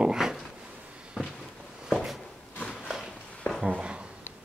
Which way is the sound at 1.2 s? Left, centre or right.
Centre.